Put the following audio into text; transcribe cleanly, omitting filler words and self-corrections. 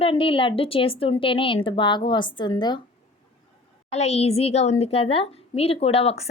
చూడండి, లడ్డు చేస్తుంటేనే ఎంత బాగా వస్తుందో, అలా ఈజీగా ఉంది కదా. మీరు కూడా ఒకసారి.